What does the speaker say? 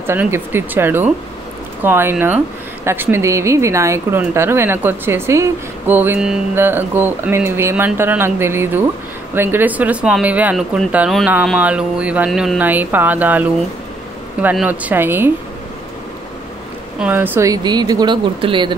తను గిఫ్ట్ ఇచ్చాడు కాయిన్. లక్ష్మీదేవి వినాయకుడు ఉంటారు. వెనక వచ్చేసి గోవింద I mean ఇవేమంటారో నాకు తెలీదు, వెంకటేశ్వర స్వామివే అనుకుంటాను. నామాలు ఇవన్నీ ఉన్నాయి, పాదాలు ఇవన్నీ వచ్చాయి. సో ఇది కూడా గుర్తులేదు.